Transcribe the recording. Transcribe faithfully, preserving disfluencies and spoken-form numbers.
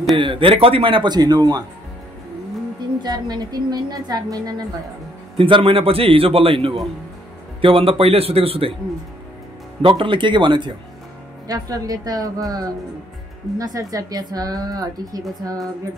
धेरै कति महिनापछि हिँड्नुभयो उहाँ? तिन चार महिना, तिन महिना चार महिना नै भयो होला। तिन चार महिनापछि हिजो बल्ल हिँड्नुभयो। त्योभन्दा पहिले सुतेको सुते। डाक्टरले के के भनेको थियो? डाक्टरले त अब नसा च्यापिया छ, हड्डी खिएको छ, बेड।